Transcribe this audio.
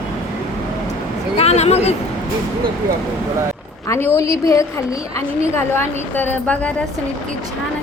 का ना मग. आणि ओली भेळ खाल्ली आणि निघालो आम्ही. तर बघा, रस्त्याने इतकी छान.